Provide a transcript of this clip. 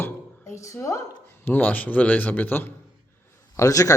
Ej, co? No masz, wylej sobie to. Ale czekaj.